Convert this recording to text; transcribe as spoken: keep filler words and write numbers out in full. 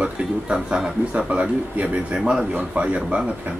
Kejutan, sangat bisa, apalagi ya Benzema lagi on fire banget kan.